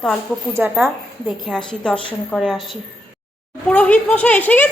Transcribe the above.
তো অল্প পূজাটা দেখে আসি, দর্শন করে আসি। পুরোহিত মশাই এসে গেছে।